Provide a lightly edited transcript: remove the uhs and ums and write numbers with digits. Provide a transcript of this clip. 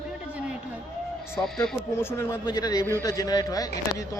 Generate হয়? Software code প্রমোশনের মাধ্যমে যেটা রেভিনিউটা জেনারেট হয়, এটা যদি তোমার